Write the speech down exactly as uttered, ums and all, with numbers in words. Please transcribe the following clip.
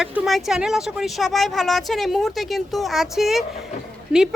To my channel. আশা করি সবাই ভালো আছেন। এই মুহূর্তে কিন্তু আছি।